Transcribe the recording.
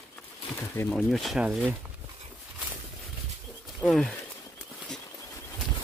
Cà phê màu nhút xa đấy.